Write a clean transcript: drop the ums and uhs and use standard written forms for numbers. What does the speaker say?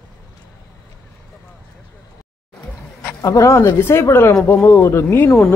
அப்புறம் அந்த விசைப்படகுல நம்ம போகும்போது ஒரு மீன் ஒன்று.